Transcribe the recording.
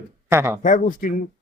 हा हा ह्या गोष्टी.